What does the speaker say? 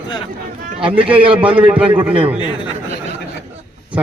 అందుకే ఇలా బంద్ పెట్టారు అనుకుంటున్నాము.